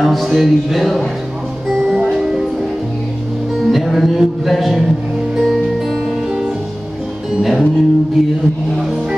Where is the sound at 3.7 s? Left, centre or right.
Centre.